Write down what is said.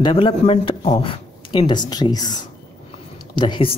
Development of industries. The